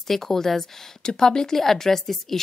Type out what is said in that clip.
Stakeholders to publicly address this issue.